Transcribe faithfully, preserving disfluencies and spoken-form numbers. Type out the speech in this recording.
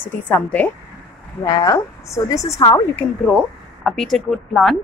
Someday. Well, so this is how you can grow a bitter gourd plant.